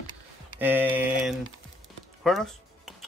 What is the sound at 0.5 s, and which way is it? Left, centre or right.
Mantra, centre.